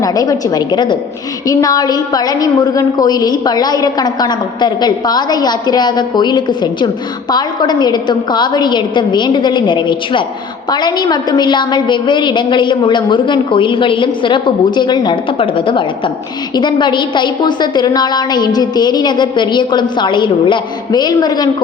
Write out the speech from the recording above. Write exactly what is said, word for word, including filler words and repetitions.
நடைபெற்று வருகிறது. இந்நாளில் பழனி முருகன் கோயிலில் பல்லாயிரக்கணக்கான பக்தர்கள் பாத யாத்திரையாக கோயிலுக்கு சென்றும் பால்குடம் எடுத்தும் காவடி எடுத்தும் வேண்டுதலை நிறைவேற்றுவர். பழனி மட்டுமில்லாமல் வெவ்வேறு இடங்களிலும் உள்ள முருகன் கோயில்களிலும் சிறப்பு பூஜைகள் நடத்தப்படுவது வழக்கம். இதன்படி தைப்பூச திருநாளான இன்று தேனி நகர் பெரியகுளம் சாலையில் உள்ள வேல்முருகன்.